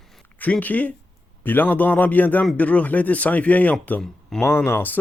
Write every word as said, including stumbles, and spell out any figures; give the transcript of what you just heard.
Çünkü Bilad-ı Arabiye'den bir rıhlet-i sayfiye yaptım. Manası.